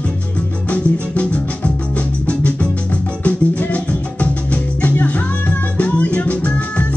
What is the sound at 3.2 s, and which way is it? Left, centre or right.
Music, left.